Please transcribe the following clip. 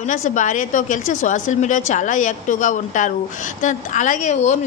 అవినాష్ భార్యతో కలిసి social media చాలా యాక్టివ్గా ఉంటారు. అలాగే ఓన్.